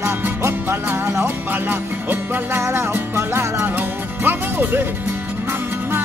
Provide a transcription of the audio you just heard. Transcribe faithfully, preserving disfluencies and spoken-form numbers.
Hoppala, hoppala, hoppala, hoppala, lo. Vamos, eh.